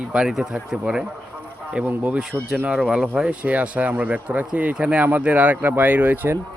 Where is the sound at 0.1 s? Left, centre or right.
Centre.